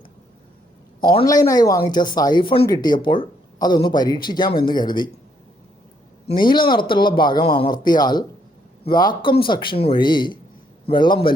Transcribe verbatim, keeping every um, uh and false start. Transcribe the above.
ഓൺലൈനായി വാങ്ങിച്ച സൈഫൺ കിട്ടിയപ്പോൾ അതൊന്ന് പരീക്ഷിക്കാമെന്ന് കരുതി. നീല നിറത്തിലുള്ള ഭാഗം അമർത്തിയാൽ വാക്വം സക്ഷൻ വഴി വെള്ളം.